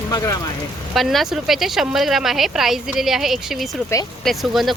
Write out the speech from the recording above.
100 ग्राम आहे. 50 रुपयाचे 100 ग्राम आहे. प्राईस दिलेली आहे 120 रुपये. ते सुगंध.